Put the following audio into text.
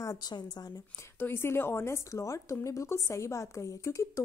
अच्छा इंसान है। तो इसीलिए ऑनेस्ट लॉर्ड, तुमने बिल्कुल सही बात कही है, क्योंकि।